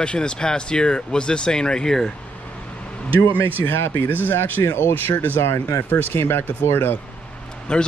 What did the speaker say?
Especially in this past year, was this saying right here: do what makes you happy. This is actually an old shirt design when I first came back to Florida. There's